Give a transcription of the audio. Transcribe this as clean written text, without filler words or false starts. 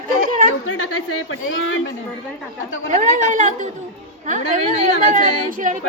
लवकर टाकायचंय पटकन. एवढा वेळ लावतो तू हा? एवढा वेळ नाही लावायचा आहे. आणि.